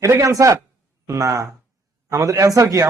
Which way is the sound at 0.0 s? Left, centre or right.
Right.